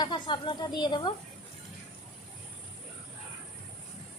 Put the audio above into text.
রাখা শাপলাটা দিয়ে দেবো।